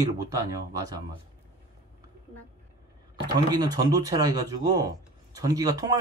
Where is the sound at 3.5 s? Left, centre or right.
Centre.